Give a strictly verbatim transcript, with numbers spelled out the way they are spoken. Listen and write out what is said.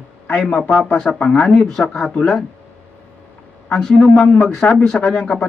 ay mapapasapanganib sa kahatulan. Ang sinumang magsabi sa kanyang kapatid